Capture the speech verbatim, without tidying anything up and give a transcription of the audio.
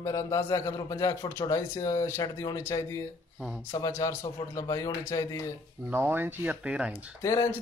मेरा अंदाज़ा है कि अंदरों पंजाह फुट चौड़ाई शेड दी होनी चाहिए, सवा चार सौ फुट लंबाई होनी चाहिए। नौ इंच या तेरह इंच? तेरह इंच।